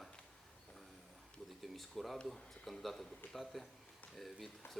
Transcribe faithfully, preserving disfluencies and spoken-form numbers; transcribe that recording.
Буде йти в міську раду. Це кандидати в депутати е, від.